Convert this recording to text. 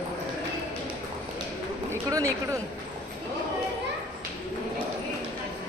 इकडून इकडून.